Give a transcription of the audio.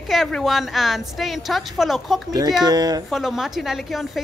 Take care, everyone, and stay in touch. Follow Koch Media. Follow Martin Aliker on Facebook.